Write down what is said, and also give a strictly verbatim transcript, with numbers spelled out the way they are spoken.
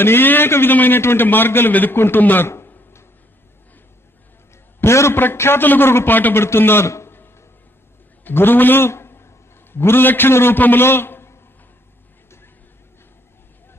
అనేక విధమైనటువంటి మార్గాలు వెతుక్కుంటున్నారు. పేరు ప్రఖ్యాతుల కొరకు పాటుపడుతున్నారు. గురువులు గురుదక్షిణ రూపంలో.